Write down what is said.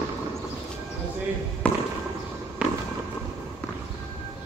Terima kasih.